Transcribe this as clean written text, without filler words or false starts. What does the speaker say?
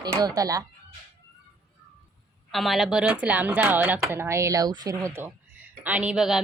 ते गवताला. आम्हाला बरंच लांब जावं लागतं ना, यायला उशीर होतो. आणि बघा.